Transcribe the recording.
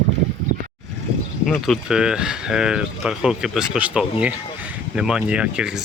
Ну, тут парковки безкоштовні, нема ніяких.